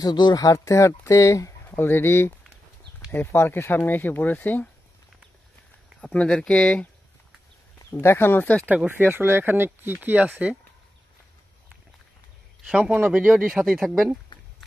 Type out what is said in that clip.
কিছু দূর হাঁটতে হাঁটতে অলরেডি এই পার্কের সামনে এসে পড়েছি। আপনাদেরকে দেখানোর চেষ্টা করছি আসলে এখানে কি কি আছে। সম্পূর্ণ ভিডিওটির সাথেই থাকবেন।